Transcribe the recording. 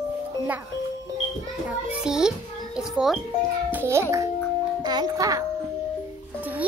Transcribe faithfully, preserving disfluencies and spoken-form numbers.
Now, now C is for cake and cow. D.